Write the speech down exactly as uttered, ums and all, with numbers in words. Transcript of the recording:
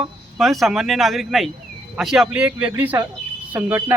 पण सामान्य नागरिक नाही, अशी आपली एक वेगळी स संघटना.